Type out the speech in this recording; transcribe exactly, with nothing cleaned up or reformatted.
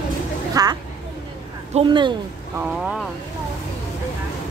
คะ ทุ่มหนึ่งอ๋อ